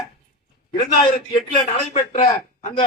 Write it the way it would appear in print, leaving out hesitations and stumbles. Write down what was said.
2008 நடைபெற்ற அந்த